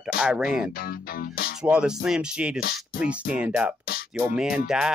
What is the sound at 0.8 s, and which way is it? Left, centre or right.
Speech, left.